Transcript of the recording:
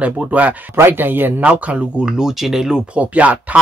နိုင်ဖို့အတွက် Brighton ရဲ့နောက်ခံလူကိုလိုချင်တယ်လို့ဖော်ပြထား။